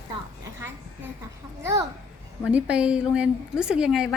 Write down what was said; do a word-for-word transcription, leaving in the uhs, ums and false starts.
ต่อนะคะหนึ่งสองสามเริ่ม วันนี้ไปโรงเรียนรู้สึกยังไงบ้าง?